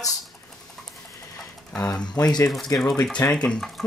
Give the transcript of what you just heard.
One of these days we'll have to get a real big tank and